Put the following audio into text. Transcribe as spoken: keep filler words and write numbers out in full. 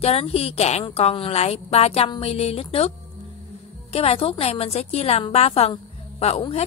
Cho đến khi cạn còn lại ba trăm mi li lít nước. Cái bài thuốc này mình sẽ chia làm ba phần và uống hết.